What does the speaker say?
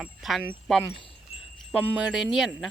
พันธุ์ปอมเมอเรเนียนนะ